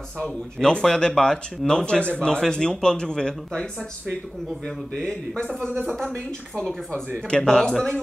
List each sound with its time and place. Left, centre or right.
0.2 s speech: centre
4.9 s speech: left
5.7 s speech: right
7.2 s speech: left